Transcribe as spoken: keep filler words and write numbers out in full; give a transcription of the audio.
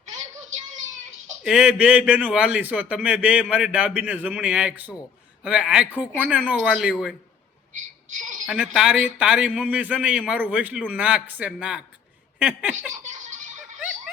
એ બે બેનું વાલી છો તમે બે, મારી ડાબીને જમણી આંખ છો. હવે આંખું કોને ન વાલી હોય? અને તારી તારી મમ્મી છે ને એ મારું વૈસલું નાક છે, નાક.